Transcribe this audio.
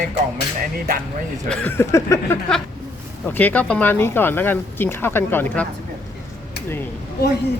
กล่องมันไอ้นี่ดันไว้เฉย โอเคก็ประมาณนี้ก่อนแล้วกันกินข้าวกันก่อนครับ นี่ โอ้ย